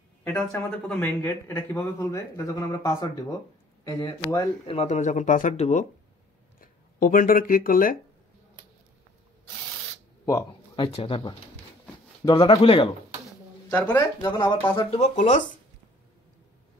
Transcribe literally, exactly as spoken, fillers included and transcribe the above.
এটা হচ্ছে আমাদের প্রথম মেইন গেট। এটা কিভাবে খুলবে? এটা যখন আমরা পাসওয়ার্ড দেবো, এই যে মোবাইল এর মাধ্যমে যখন পাসওয়ার্ড দেবো, ওপেন ডোরে ক্লিক করলে, ওয়াও, আচ্ছা, তারপর দরজাটা খুলে গেল। তারপরে যখন আবার পাসওয়ার্ড দেবো, ক্লোজ।